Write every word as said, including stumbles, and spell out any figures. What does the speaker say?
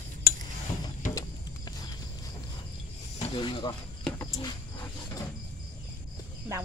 Đường rồi con.